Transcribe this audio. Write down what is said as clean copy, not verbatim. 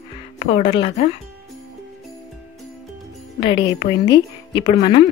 Powder లాగా ready అయిపోయింది. ఇప్పుడు మనం